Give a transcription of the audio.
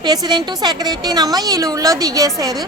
President secretary నమ్మ వీళ్ళు ఊళ్ళో దిగేశారు.